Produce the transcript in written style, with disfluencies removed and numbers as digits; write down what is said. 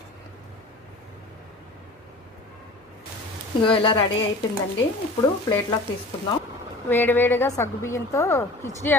ఇంకో ఇలా రెడీ అయిపోయిందండి. ఇప్పుడు ప్లేట్లోకి తీసుకుందాం. వేడివేడిగా సగ్గుబియ్యంతో కిచిడి.